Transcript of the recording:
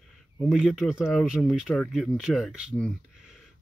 When we get to 1,000, we start getting checks, and